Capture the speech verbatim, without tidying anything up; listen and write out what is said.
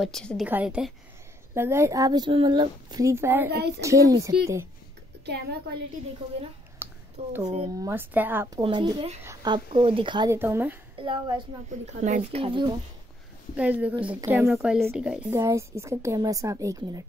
अच्छे से दिखा देते हैं। लगा आप इसमें मतलब फ्री फायर खेल नहीं सकते। कैमरा क्वालिटी देखोगे ना तो, तो मस्त है। आपको मैं दि, आपको दिखा देता हूँ मैं। लाओ गाइस मैं आपको दिखाता हूँ। मैं दिखा देता हूँ गाइस, देखो camera quality guys. Guys इसका कैमरा साफ, एक मिनट।